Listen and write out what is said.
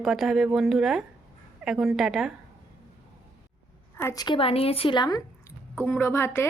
কথা হবে বন্ধুরা, এখন টাটা। আজকে বানিয়েছিলাম কুমড়ো ভাতে।